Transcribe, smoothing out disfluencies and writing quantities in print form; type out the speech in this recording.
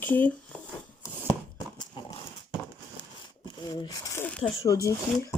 Też lodziki.